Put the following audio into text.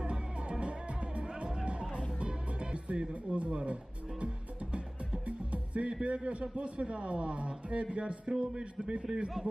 Izcīna uzvaru. Cīņa piektajā pusfinālā Edgars Krūmiņš, Dmitrijs.